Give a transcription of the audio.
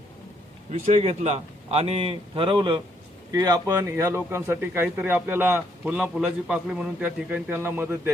विषय घेतला आणि ठरवलं की आपण ह्या लोकांसाठी काहीतरी आपल्याला फुलना फुलाची पाकळी म्हणून त्या ठिकाणी त्यांना मदत द्यायची.